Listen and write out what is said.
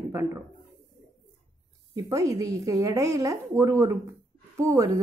பண்ணுறோம். இப்போ இது இடையில ஒரு ஒரு பூ வருது.